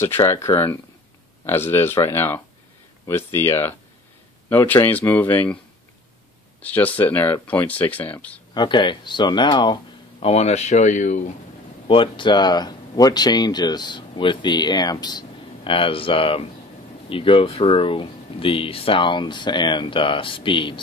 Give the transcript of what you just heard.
The track current as it is right now with the no trains moving, it's just sitting there at 0.6 amps. Okay, so now I want to show you what changes with the amps as you go through the sounds and speeds.